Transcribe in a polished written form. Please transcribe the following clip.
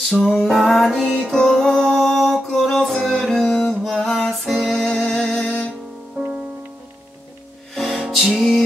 空に心震わせ。自